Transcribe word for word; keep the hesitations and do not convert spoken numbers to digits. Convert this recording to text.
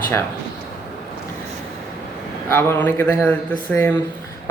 আচ্ছা, আবার অনেকে দেখা যাইতেছে।